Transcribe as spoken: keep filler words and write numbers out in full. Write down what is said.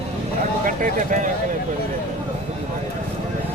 నాకు గంట అయితే టైం ఎక్కువ.